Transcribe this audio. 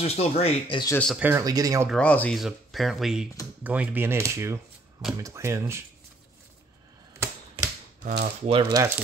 They're still great. It's just apparently getting Eldrazi is apparently going to be an issue. Monumental Henge. Whatever that's